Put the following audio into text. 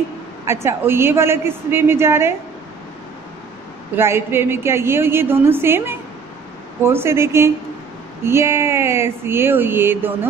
अच्छा, और ये वाला किस वे में जा रहा है? राइट वे में। क्या ये और ये दोनों सेम है? गौर से देखें, यस, ये और ये दोनों।